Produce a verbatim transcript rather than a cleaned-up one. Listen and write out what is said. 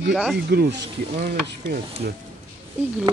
I gruszki, ale świetne. I.